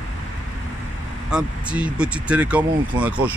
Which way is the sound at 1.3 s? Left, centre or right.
Centre.